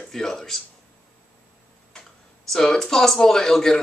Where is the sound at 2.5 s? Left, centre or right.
Centre.